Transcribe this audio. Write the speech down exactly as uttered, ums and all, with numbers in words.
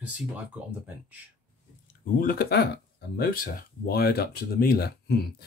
And see what I've got on the bench. Ooh, look at that. A motor wired up to the Mila. Hmm.